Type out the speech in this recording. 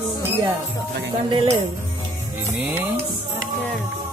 Iya, ikan lele. Ini.